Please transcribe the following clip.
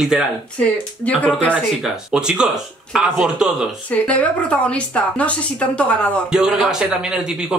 Literal. Sí, yo creo que sí. A por todas las chicas. O chicos, a por todos. Sí. Le veo protagonista, no sé si tanto ganador. Yo creo que va a ser también el típico